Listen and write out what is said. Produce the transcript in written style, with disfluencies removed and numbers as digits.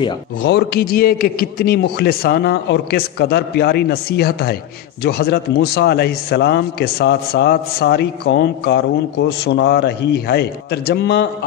गौर कीजिए कि कितनी मुखलिसाना और किस कदर प्यारी नसीहत है जो हज़रत मूसा अलैहिस्सलाम के साथ साथ सारी कौम कारून को सुना रही है। तर्जमा।